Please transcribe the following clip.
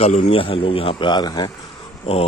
कॉलोनियाँ हैं, लोग यहाँ पे आ रहे हैं। और।